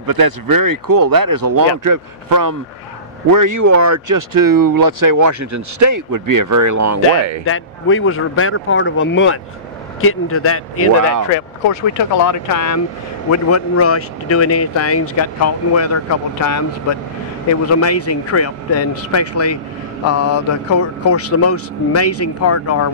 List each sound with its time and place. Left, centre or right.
0.0 s speech: right
7.4 s speech: left
11.3 s speech: left
17.7 s speech: left